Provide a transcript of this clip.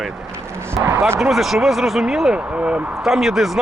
Так, друзі, що ви зрозуміли, там є десь знак.